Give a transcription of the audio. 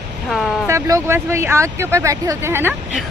हाँ। सब लोग बस वही आग के ऊपर बैठे होते हैं ना।